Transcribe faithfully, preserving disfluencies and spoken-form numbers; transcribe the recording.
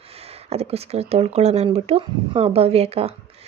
ಅದಕ್ಕೋಸ್ಕರ ತೊಳ್ಕೊಳ್ಳೋಣ ಅಂದ್ಬಿಟ್ಟು ಭವ್ಯಕ್ಕ.